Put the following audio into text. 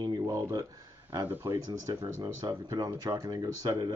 You weld it, add the plates and the stiffeners and those stuff. You put it on the truck and then go set it